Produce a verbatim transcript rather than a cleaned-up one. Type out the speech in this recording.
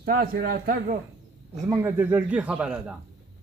ستاسې راتګ زمونږ د زړګي خبره ده.